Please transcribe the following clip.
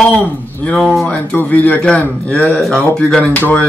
Home, you know, and do video again. Yeah, I hope you're gonna enjoy.